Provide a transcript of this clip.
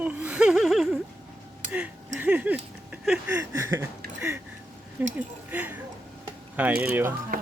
หายอีหลีวะ